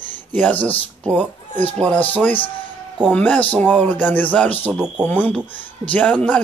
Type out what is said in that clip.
e as explorações começam a organizar sob o comando de